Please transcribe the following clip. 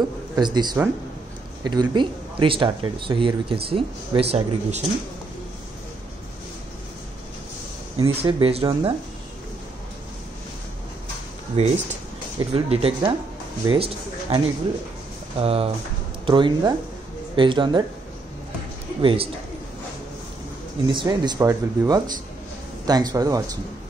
Press this one, it will be restarted. So here we can see waste segregation. In this way, based on the waste, it will detect the waste and it will throw in the based on that waste. In this way, this product will be works. Thanks for the watching.